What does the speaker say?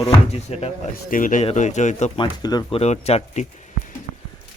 ইঞ্চি set আর stabiliser রয়েছে হয়তো 5 কিলোর করে ওর 4টি।